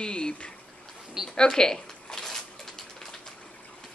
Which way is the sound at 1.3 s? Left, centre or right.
Left.